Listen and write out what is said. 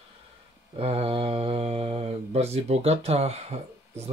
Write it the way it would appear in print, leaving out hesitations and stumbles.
Bardziej bogata.